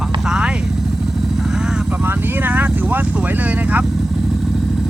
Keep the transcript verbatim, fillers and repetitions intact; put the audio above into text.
ฝั่งซ้าย อ่าประมาณนี้นะฮะถือว่าสวยเลยนะครับ